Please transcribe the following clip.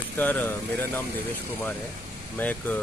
नमस्कार, मेरा नाम देवेश कुमार है। मैं एक